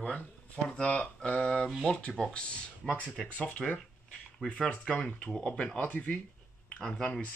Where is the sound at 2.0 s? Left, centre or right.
Centre.